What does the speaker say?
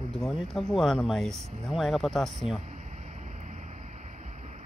O drone tá voando, mas não era pra estar assim, ó.